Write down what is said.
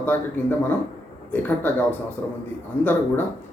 పతాక కింద మనం ఏకట్టా కావాల్సిన అవసరం ఉంది. అందరూ కూడా.